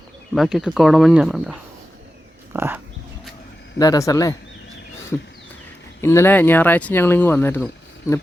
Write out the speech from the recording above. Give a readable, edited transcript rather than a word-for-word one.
ബാക്കിയൊക്കെ കോടമഞ്ഞാണ് കേട്ടോ. ആ, ഇതാ രസമല്ലേ. ഇന്നലെ ഞായറാഴ്ച ഞങ്ങളിങ്ങ് വന്നായിരുന്നു. ഇന്ന്.